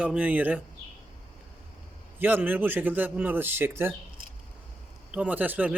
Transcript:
Almayan yere yanmıyor bu şekilde, bunlar da çiçekte. Domates vermiyor.